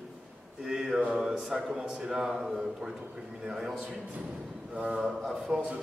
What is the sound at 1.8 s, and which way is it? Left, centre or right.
A man's voice, centre.